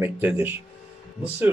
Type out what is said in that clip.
Mektedir. Mısır.